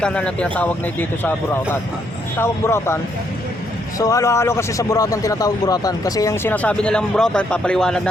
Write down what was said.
Kanal na tinatawag na dito sa Buraotan. Tawag Buraotan. So halo-halo kasi sa Buraotan tinatawag Buraotan. Kasi yung sinasabi nilang Buraotan, papaliwanag.